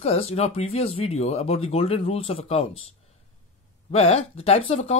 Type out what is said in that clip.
Discussed in our previous video about the golden rules of accounts, where the types of accounts.